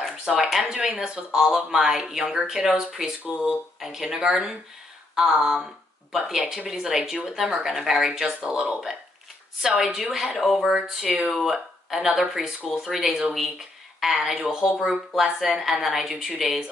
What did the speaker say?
So I am doing this with all of my younger kiddos, preschool and kindergarten, but the activities that I do with them are going to vary just a little bit. So I do head over to another preschool 3 days a week, and I do a whole group lesson, and then I do 2 days.